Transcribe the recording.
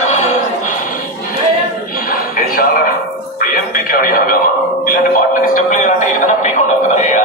ఏ చాలా ఏం పీకాడు హంగామా. ఇలాంటి పాటలకి స్టెప్లు వేయాలంటే ఏదైనా పీక్ ఉండాలి కదా.